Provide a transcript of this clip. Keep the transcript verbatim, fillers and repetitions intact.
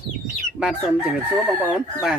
បាទសូមជម្រាបសួរបងប្អូនបាទ។